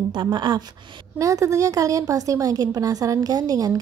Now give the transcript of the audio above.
Minta maaf. Nah, tentunya kalian pasti makin penasaran kan dengan